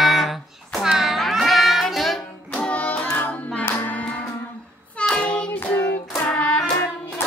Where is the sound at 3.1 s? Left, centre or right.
Left.